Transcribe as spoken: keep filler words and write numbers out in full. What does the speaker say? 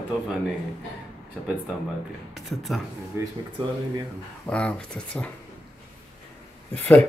טוב ואני אשפץ את האמבטיה. פצצה. מביא איש מקצוע לעניין. וואו, פצצה. יפה.